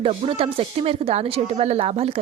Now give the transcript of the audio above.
డబ్బును తమ శక్తి మేరకు దానం చేయటం వల్ల లాభాలు.